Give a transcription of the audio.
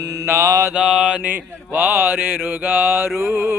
ఉన్నదాని వారెరుగారు.